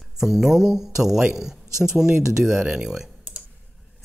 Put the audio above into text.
from normal to lighten, since we'll need to do that anyway.